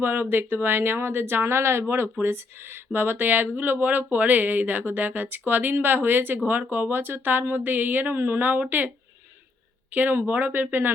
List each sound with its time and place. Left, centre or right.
0.0 s speech: right
9.9 s speech: right